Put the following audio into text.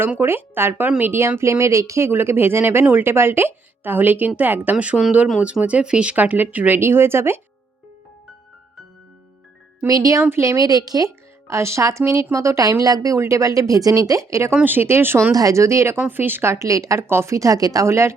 গরম করে তারপর মিডিয়াম ফ্লেমে রেখে এগুলোকে ভেজে নেবেন উল্টে পাল্টে, তাহলে কিন্তু একদম সুন্দর মুচমুচে fish cutlet ready হয়ে যাবে। মিডিয়াম ফ্লেমে রেখে আর 7 মিনিট মতো টাইম লাগবে উল্টে পাল্টে ভেজে নিতে। এরকম শীতের সন্ধ্যায় যদি এরকম ফিশ কাটলেট আর কফি থাকে তাহলে আর